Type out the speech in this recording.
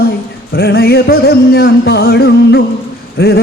പ്രണയപദം ഞാൻ പാടുന്നു.